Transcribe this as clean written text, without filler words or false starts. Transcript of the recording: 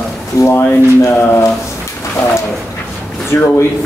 Line 08.